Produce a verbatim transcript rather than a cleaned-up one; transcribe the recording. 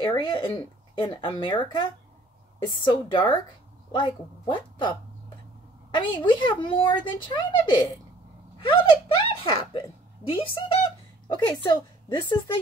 Area in, in America is so dark. Like, what the? I mean, we have more than China did. How did that happen? Do you see that? Okay, so this is the